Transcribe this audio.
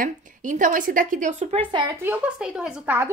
Então, esse daqui deu super certo e eu gostei do resultado.